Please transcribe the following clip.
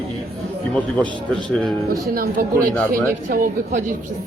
i możliwości też Bo się nam w ogóle dzisiaj kulinarne. nie chciało wychodzić przez